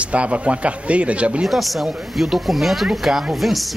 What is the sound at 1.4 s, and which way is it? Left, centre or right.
Speech, centre.